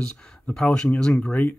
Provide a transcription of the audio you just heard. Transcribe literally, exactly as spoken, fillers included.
The polishing isn't great.